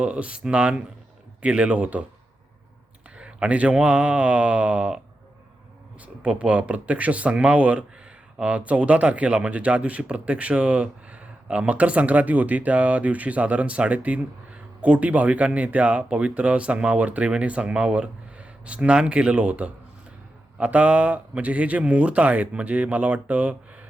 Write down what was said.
स्नान केलेलं होतं. आणि जेव्हा प्रत्यक्ष संगमावर 14 तारखेला, म्हणजे ज्या दिवशी प्रत्यक्ष मकर संक्रांती होती, त्या दिवशी साधारण 3.5 कोटी भाविकांनी त्या पवित्र संगमावर, त्रिवेणी संगमावर स्नान केलेलं होतं. आता म्हणजे हे जे मुहूर्त आहेत, म्हणजे मला वाटतं.